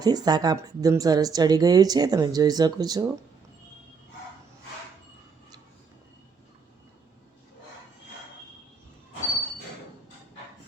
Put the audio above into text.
શાક આપણે એકદમ સરસ ચડી ગયું છે, તમે જોઈ શકો છો.